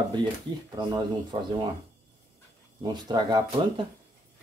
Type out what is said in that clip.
Abrir aqui para nós não fazer uma, não estragar a planta.